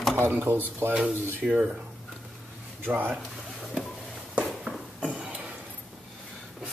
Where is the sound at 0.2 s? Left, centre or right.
Right.